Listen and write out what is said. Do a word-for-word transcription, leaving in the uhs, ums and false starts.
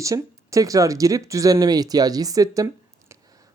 İçin tekrar girip düzenleme ihtiyacı hissettim.